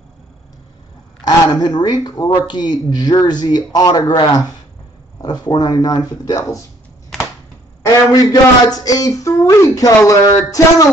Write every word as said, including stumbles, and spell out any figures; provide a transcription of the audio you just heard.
Adam Henrique, rookie jersey autograph out of four ninety-nine for the Devils. And we've got a three-color ten.